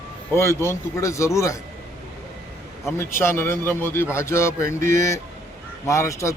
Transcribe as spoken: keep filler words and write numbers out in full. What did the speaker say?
होय, दोन तुकडे जरूर आहेत. Amit Shah, Narendra Modi, Bhajap, N D A महाराष्ट्रात.